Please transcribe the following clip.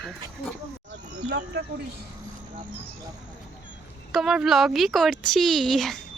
ব্লগটা করিস। তোমার ব্লগই করছি।